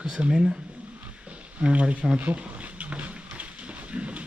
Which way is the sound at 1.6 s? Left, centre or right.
Right.